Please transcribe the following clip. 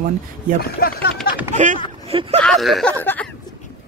या।